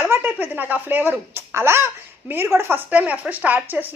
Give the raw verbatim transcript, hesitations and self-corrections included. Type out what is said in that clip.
అలవాటు అయిపోయింది నాకు ఆ ఫ్లేవరు. అలా మీరు కూడా first time Everest start చేసిన.